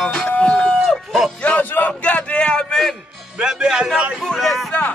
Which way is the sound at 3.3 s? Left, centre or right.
Centre.